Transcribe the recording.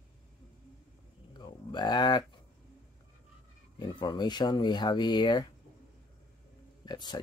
Go back. Information we have here. Let's